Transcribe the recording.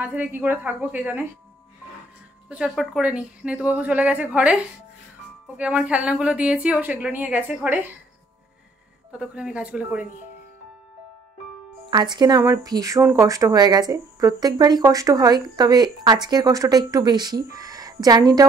ঝেড়ে কী করে থাকবো কে জানে। তো চটপট করে নিই। নেতুবাবু চলে গেছে ঘরে, ওকে আমার খেলনাগুলো দিয়েছি, ও সেগুলো নিয়ে গেছে ঘরে। ততক্ষণ আমি কাজগুলো করে নিই। আজকে না আমার ভীষণ কষ্ট হয়ে গেছে, প্রত্যেকবারই কষ্ট হয়, তবে আজকের কষ্টটা একটু বেশি। জার্নিটাও।